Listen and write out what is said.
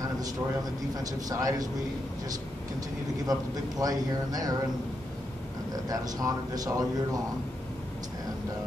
Kind of the story on the defensive side is we just continue to give up the big play here and there, and that has haunted us all year long. And